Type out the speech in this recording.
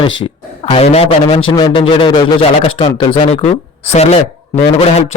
మనిషి. అయినా పని మనిషిని మెయింటైన్ చేయడం ఈ రోజులో చాలా కష్టం తెలుసా నీకు? సర్లే, నేను కూడా హెల్ప్.